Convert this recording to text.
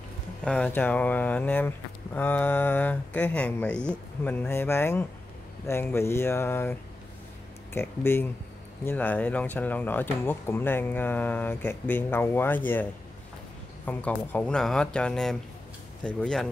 Chào anh em. Cái hàng Mỹ mình hay bán đang bị kẹt biên, với lại lon xanh lon đỏ Trung Quốc cũng đang kẹt biên lâu quá về, không còn một hũ nào hết cho anh em. Thì bữa giờ anh.